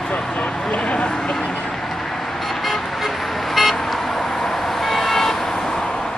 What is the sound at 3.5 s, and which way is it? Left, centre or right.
Vehicle, centre.